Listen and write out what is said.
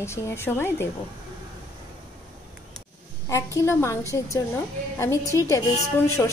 ফিনিশিংয়ের সময় দেব। 1 কিলো মাংসের জন্য আমি 3 টেবিল স্পুন।